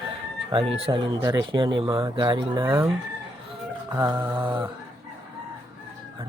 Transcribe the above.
Saka yung isa, yung the rest niyan ay mga galing ng